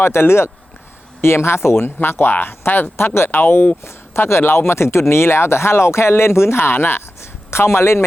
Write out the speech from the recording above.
จะเลือก EM 50มากกว่า ถ้าเกิดเรามาถึงจุดนี้แล้ว แต่ถ้าเราแค่เล่นพื้นฐานอะเข้ามาเล่น